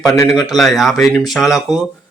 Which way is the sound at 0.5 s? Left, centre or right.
Centre.